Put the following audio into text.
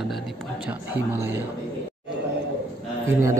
Ada di puncak Himalaya. Ini ada.